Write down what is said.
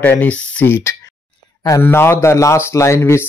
any seat. And now the last line which